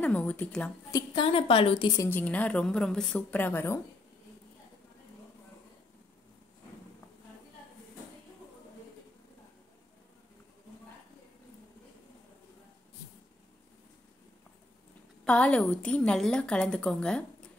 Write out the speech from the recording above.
நம்ம ஊற்றிக்கலாம். திக்கான பால் ஊற்றி செஞ்சிங்கன்னா ரொம்ப ரொம்ப சூப்பராக வரும். பாலை ஊற்றி நல்லா கலந்துக்கோங்க.